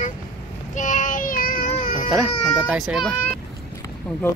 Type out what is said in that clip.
Oh, tara, punta tayo sa iba. We'll go.